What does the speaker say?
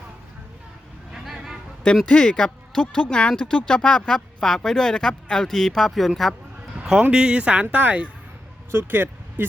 เต็มที่กับทุกๆงานทุก ๆ เจ้าภาพครับ ฝากไว้ด้วยนะครับ LT ภาพยนตร์ครับ ของดีอีสานใต้ สุดเขตอี